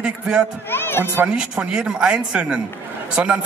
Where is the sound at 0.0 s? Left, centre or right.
Centre.